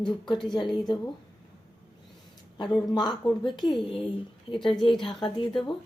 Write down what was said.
ধূপকাঠি জ্বালিয়ে দেবো। আর ওর মা করবে কি, এই এটা যেই ঢাকা দিয়ে দেবো।